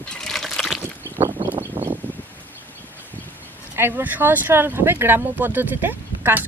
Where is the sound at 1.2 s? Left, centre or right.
Right.